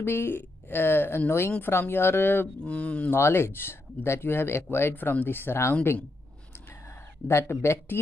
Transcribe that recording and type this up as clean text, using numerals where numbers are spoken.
Be knowing from your knowledge that you have acquired from the surrounding that